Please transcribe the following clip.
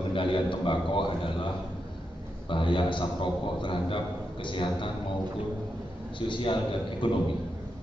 Pengendalian tembakau adalah bahaya asap rokok terhadap kesehatan maupun sosial dan ekonomi.